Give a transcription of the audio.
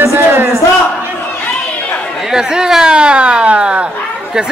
¡Que siga la fiesta! ¡Que siga!